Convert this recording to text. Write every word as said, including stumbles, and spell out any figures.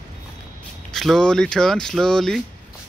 Slowly turn, slowly.